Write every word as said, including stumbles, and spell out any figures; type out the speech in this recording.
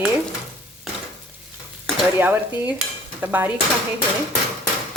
तर यावरती आता बारीक आहे हे.